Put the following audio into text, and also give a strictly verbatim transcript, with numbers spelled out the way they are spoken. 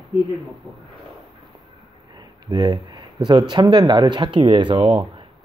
뒤를 못 보고. 네. 그래서 참된 나를 찾기 위해서.